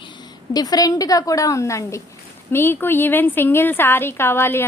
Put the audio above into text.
డిఫరెంట్గా కూడా ఉందండి. మీకు ఈవెన్ సింగిల్ శారీ కావాలి.